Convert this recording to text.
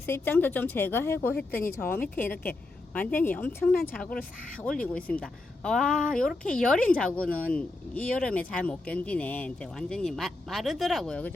그래서 잎장도 좀 제거하고 했더니 저 밑에 이렇게 완전히 엄청난 자구를 싹 올리고 있습니다. 와, 요렇게 여린 자구는 이 여름에 잘 못 견디네. 이제 완전히 마르더라고요. 그죠?